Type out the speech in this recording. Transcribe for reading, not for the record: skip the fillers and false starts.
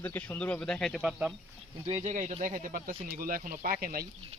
আপনাদেরকে সুন্দরভাবে দেখাইতে পারতাম, কিন্তু এই জায়গায় এটা দেখাইতে পারতাছি না, এগুলো এখনো পাকে নাই।